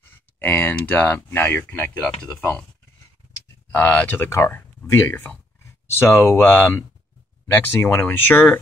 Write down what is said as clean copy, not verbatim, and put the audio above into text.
And now you're connected up to the phone, to the car via your phone. So next thing you want to ensure